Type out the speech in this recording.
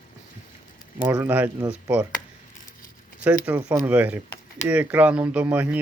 Можу навіть на спор. Цей телефон вигріб. І екраном до магніту.